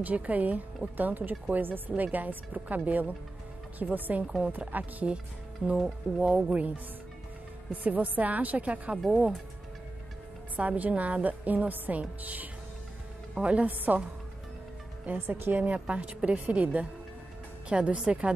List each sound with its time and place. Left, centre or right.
0.0 s a woman's voice: right
5.8 s speech: centre
6.3 s a woman's voice: right
7.7 s a woman's voice: right
8.9 s speech: centre
10.5 s a woman's voice: right
15.1 s a woman's voice: right; by 18.3 s centre